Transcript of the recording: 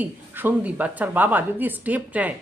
সন্দীপ বাচ্চার বাবা যদি স্টেপ নেয়।